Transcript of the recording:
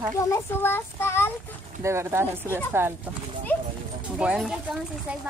Yo me subo hasta alto. De verdad, se sube hasta alto. Sí. Bueno.